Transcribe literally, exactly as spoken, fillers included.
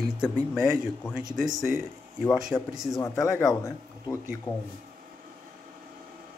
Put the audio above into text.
Ele também mede corrente D C e eu achei a precisão até legal, né? Eu tô aqui com